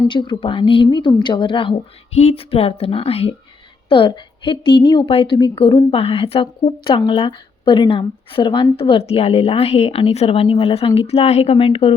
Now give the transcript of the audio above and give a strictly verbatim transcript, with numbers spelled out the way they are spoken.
कृपा नेहमी तुमच्यावर राहो हीच प्रार्थना आहे. तर हे तिन्ही उपाय तुम्ही करून पहा, ह्याचा खूप चांगला परिणाम सर्वांवरती आलेला आहे आणि सर्वांनी मला सांगितलं आहे कमेंट करून.